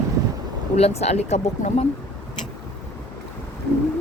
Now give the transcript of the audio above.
Ulan sa alikabok naman.